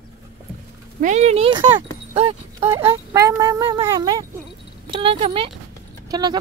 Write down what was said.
แม่อยู่นี่ค่ะ เอ้ยเอ้ยเอ้ยมามามามาหาแม่ กันเลยกับแม่ กันเลยกับ